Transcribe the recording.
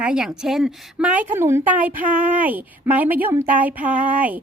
อย่างเช่น ไม้ขนุนตายพาย ไม้มะยมตายพาย